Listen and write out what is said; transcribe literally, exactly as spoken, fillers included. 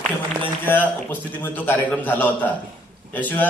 मुख्यमंत्र्यांच्या उपस्थितीमध्ये तो कार्यक्रम झाला होता. याशिवाय.